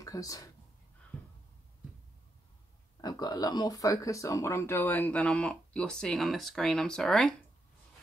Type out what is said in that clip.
Because I've got a lot more focus on what I'm doing than on what you're seeing on the screen, I'm sorry.